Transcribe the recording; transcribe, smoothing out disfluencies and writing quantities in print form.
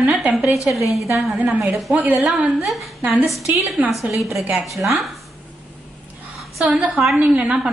Temperature range தான் வந்து நம்ம எடுப்போம். இதெல்லாம் வந்து நான் வந்து ஸ்டீலுக்கு நான் சொல்லிகிட்டு இருக்கேன் ஆக்சுவலாக. ஸோ வந்து ஹார்டனிங்கில் என்ன